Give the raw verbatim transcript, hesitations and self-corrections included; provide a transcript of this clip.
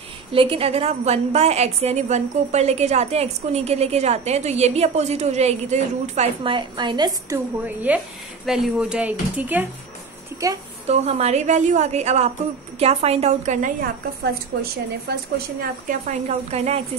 लेकिन अगर आप one by x यानी वन को ऊपर लेके जाते हैं, एक्स को नीचे लेके जाते हैं, तो ये भी अपोजिट हो जाएगी, तो ये root five minus two हो ये वैल्यू हो जाएगी, ठीक है। ठीक है, तो हमारी वैल्यू आ गई। अब आपको क्या फाइंड आउट करना है, ये आपका फर्स्ट क्वेश्चन है। फर्स्ट क्वेश्चन में आपको क्या फाइंड आउट करना है, एक्स।